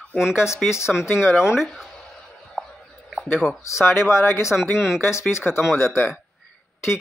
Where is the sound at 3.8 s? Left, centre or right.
Left.